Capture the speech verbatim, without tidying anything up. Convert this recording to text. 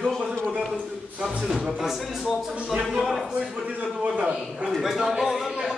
Două vă votat s-a abținut la trei. Vasile s-au abținut la El nu are voie să voteze a doua dată. Păi, dar a doua dată.